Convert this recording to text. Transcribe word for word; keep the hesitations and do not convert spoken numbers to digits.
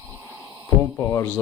Pompa arıza.